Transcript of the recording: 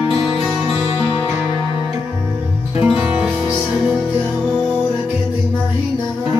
Precisamente ahora que te imaginas.